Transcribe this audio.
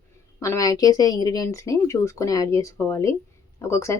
మనం యాడ్ చేసే ఇంగ్రీడియంట్స్ని చూసుకొని యాడ్ చేసుకోవాలి. ఒక్కొక్కసారి.